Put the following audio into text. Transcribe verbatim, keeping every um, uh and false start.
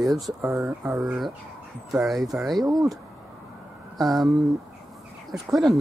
Graves are, are very, very old. Um, there's quite a